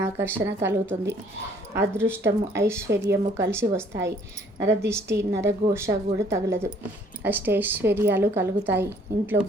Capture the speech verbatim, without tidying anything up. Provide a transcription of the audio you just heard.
ఆకర్షణ కలుగుతుంది. అదృష్టము, ఐశ్వర్యము కలిసి వస్తాయి. నరదిష్టి, నరఘోష కూడా తగలదు. అష్టైశ్వర్యాలు కలుగుతాయి. ఇంట్లో.